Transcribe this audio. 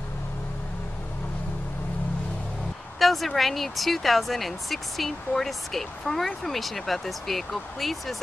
That was a brand new 2016 Ford Escape. For more information about this vehicle, please visit